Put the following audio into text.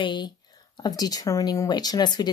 Of determining which, unless we